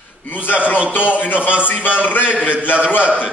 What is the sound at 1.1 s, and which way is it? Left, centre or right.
A man's voice, left.